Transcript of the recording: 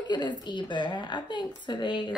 It is either. I think today